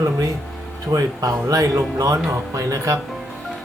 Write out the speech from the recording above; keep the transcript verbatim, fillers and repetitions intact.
ลมนี้ช่วยเป่าไล่ลมร้อนออกไปนะครับ